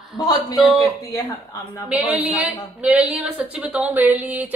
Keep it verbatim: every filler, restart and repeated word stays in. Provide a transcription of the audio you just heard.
बहुत मेहनत तो करती है आमना, मेरे लिए मेरे लिए मैं सच्ची बताऊं, मेरे लिए।